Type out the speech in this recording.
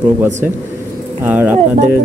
Probe আছে। আর আপনাদের